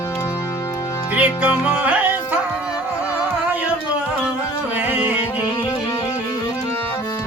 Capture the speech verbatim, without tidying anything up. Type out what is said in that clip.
Trikam સાયબ veggie.